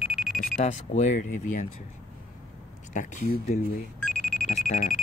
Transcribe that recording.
Está squared, Heavy Answers. Está cubed el güey. Hasta.